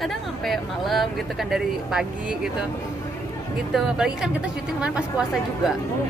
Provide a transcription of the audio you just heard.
Kadang sampai malam gitu kan, dari pagi gitu. Gitu, apalagi kan kita syuting kemarin pas puasa juga.